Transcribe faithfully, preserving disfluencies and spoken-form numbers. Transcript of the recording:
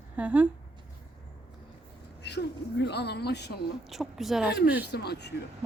Hı hı. Şu gül anam maşallah. Çok güzel açmış. Her mevsim açıyor.